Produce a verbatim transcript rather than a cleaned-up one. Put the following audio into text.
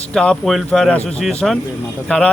Staff welfare association তারা।